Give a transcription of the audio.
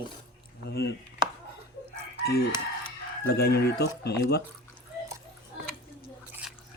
Ilagay nyo dito ng iba.